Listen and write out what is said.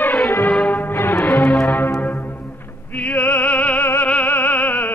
(no speech)